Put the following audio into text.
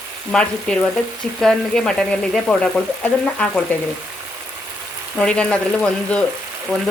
ಮಾಡಿಸಿಟ್ಟಿರುವಂಥ ಚಿಕನ್ಗೆ ಮಟನ್ಗೆಲ್ಲ ಇದೇ ಪೌಡ್ರ್ ಹಾಕೊಳ್ತು, ಅದನ್ನು ಹಾಕ್ಕೊಳ್ತಾಯಿದ್ದೀನಿ. ನೋಡಿ, ನಾನು ಅದರಲ್ಲಿ ಒಂದು.